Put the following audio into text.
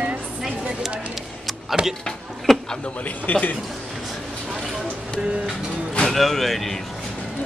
I have no money. Hello, ladies.